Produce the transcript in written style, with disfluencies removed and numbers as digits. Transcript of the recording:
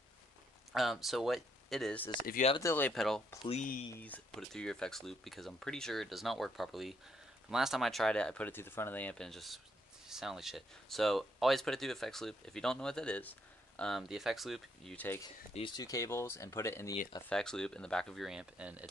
So what it is, is if you have a delay pedal, please put it through your effects loop, because I'm pretty sure it does not work properly. From last time I tried it, I put it through the front of the amp and it just sounded like shit. So always put it through effects loop. If you don't know what that is, the effects loop, you take these two cables and put it in the effects loop in the back of your amp, and it